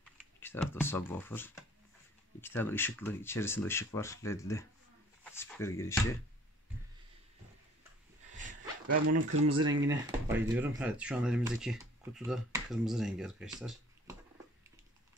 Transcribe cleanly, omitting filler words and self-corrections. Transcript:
İki tarafta subwoofer. İki tane ışıklı, içerisinde ışık var. LED'li speaker girişi. Ben bunun kırmızı rengine bayılıyorum. Evet, şu an elimizdeki kutuda kırmızı rengi arkadaşlar.